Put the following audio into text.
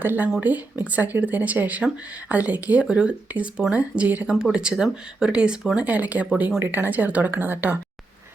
അതെല്ലാം കൂടി മിക്സാക്കി എടുത്തതിന് ശേഷം അതിലേക്ക് ഒരു ടീസ്പൂണ് ജീരകം പൊടിച്ചതും ഒരു ടീസ്പൂണ് ഏലക്കാപ്പൊടിയും കൂടിയിട്ടാണ് ചേർത്ത് കൊടുക്കുന്നത് കേട്ടോ.